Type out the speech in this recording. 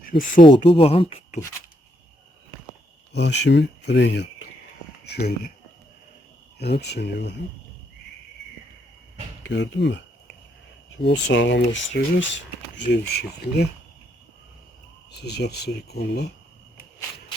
Şimdi soğudu, bakın tuttu. Bak şimdi fren yaptım. Şöyle. Yanıp sönüyor bakın. Gördün mü? Şimdi onu sağlamlaştıracağız. Güzel bir şekilde. Sıcak silikonla.